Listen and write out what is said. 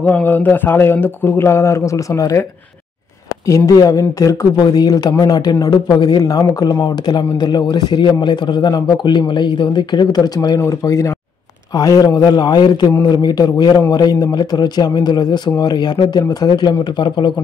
அங்கே வந்து சாலை வந்து குறுகலாக தான் இருக்கும்னு சொல்லி சொன்னார். இந்தியாவின் தெற்கு பகுதியில் தமிழ்நாட்டின் நடுப்பகுதியில் நாமக்கல் மாவட்டத்தில் அமைந்துள்ள ஒரு சிறிய மலை தொடர் தான் நம்ம கொல்லிமலை. இது வந்து கிழக்கு தொடர்ச்சி மலைன்னு ஒரு பகுதி. 1000 முதல் 1300 மீட்டர் உயரம் வரை இந்த மலை தொடர்ச்சி அமைந்துள்ளது. சுமார் 280 சதுர கிலோமீட்டர் பரப்பளவு.